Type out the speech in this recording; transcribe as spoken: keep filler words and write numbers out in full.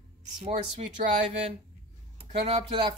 Some more sweet driving. Coming up to that.